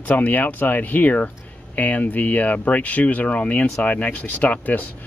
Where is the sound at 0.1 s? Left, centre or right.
Left.